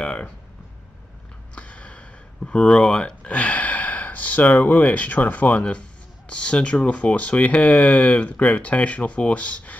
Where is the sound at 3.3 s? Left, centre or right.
Left.